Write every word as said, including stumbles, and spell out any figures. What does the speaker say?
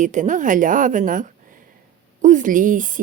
На галявинах, узліссі.